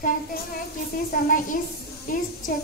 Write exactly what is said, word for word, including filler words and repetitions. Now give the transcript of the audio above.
कहते हैं किसी समय इस इस।